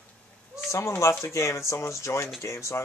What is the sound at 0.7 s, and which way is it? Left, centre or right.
Speech, left.